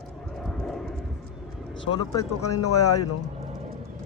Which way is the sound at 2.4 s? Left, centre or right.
Left.